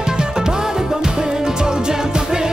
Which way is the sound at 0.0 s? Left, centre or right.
Right.